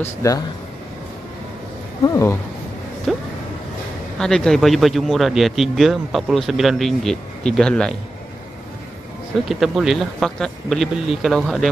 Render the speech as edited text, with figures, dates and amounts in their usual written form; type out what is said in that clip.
Dah. Oh, tu ada guys baju-baju murah dia, 349 ringgit, 3 helai. So kita bolehlah pakai beli-beli kalau ada yang.